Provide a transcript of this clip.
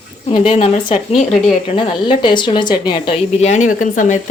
ഇത് നമ്മുടെ ചട്നി റെഡി ആയിട്ടുണ്ട്. നല്ല ടേസ്റ്റുള്ള ചട്നി കേട്ടോ. ഈ ബിരിയാണി വെക്കുന്ന സമയത്ത്.